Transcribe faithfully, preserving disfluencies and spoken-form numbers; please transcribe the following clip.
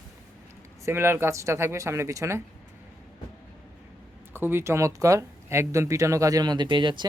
Similar কাজটা থাকবে সামনে পিছনে, খুবই চমৎকার, একদম পিটানো কাজের মধ্যে পেয়ে যাচ্ছে।